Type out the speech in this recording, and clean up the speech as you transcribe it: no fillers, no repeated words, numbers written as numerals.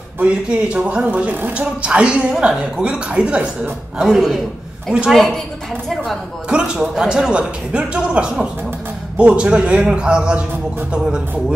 뭐 이렇게 저거 하는 거지 우리처럼 자유여행은 아니에요. 거기도 가이드가 있어요. 아무리 그래도 우리처럼 가이드 있고 단체로 가는 거죠. 그렇죠. 단체로 가죠. 개별적으로 갈 수는 없어요. 뭐 제가 여행을 가가지고 뭐 그렇다고 해가지고 또.